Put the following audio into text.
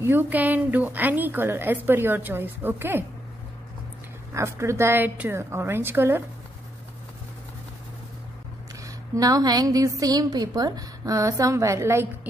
You can do any color as per your choice. Okay. After that, orange color. Now hang this same paper somewhere, like